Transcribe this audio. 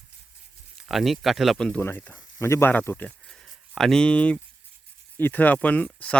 आणि काठला पण 2 आहेत, म्हणजे 12 तोट्या. आणि इथं आपण 7.